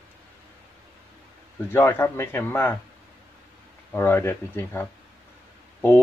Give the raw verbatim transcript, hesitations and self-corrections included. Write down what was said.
สุดยอดครับเมคเฮมมา อร่อยเด็ดจริงๆครับ ปู